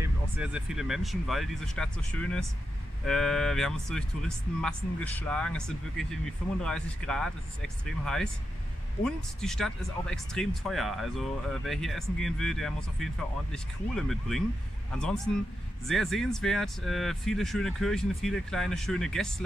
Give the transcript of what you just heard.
Eben auch sehr, sehr viele Menschen, weil diese Stadt so schön ist. Wir haben uns durch Touristenmassen geschlagen. Es sind wirklich irgendwie 35 Grad, es ist extrem heiß. Und die Stadt ist auch extrem teuer. Also wer hier essen gehen will, der muss auf jeden Fall ordentlich Kohle mitbringen. Ansonsten sehr sehenswert, viele schöne Kirchen, viele kleine schöne Gäste.